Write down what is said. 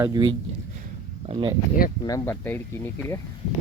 અને એક નંબર તડકી નીકળી.